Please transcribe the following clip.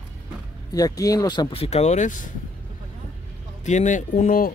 Y aquí en los amplificadores tiene uno.